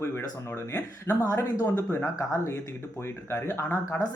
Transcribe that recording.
போய் விட சொன்ன உடனே நம்ம அரவிந்தும் வந்து பார்த்தீங்கன்னா கார்ல ஏத்திக்கிட்டு போயிட்டு இருக்காரு. ஆனா கடைசி